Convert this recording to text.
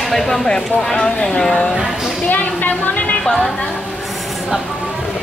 3500បូកឲ្យ ទៀខ្ញុំទៅមុនណា 7 10។